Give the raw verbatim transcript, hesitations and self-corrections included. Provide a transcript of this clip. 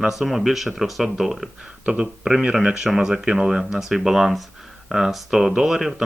На суму більше трьохсот доларів. Тобто, приміром, якщо ми закинули на свій баланс сто доларів, то